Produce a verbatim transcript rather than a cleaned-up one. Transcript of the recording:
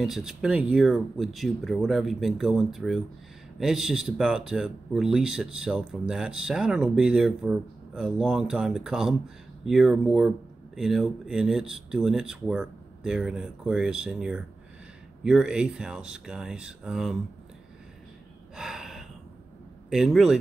It's been a year with Jupiter, whatever you've been going through, and it's just about to release itself from that. Saturn will be there for a long time to come, year or more, you know, and it's doing its work there in Aquarius in your, your eighth house, guys. Um, and really,